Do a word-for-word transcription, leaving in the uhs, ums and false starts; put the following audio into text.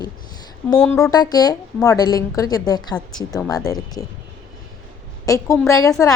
মুন্ডুটাকে modelling করে দেখাচ্ছি তোমাদেরকে। এই কুমড়া গাছের।